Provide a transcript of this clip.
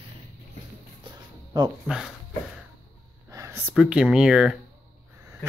Oh, spooky mirror.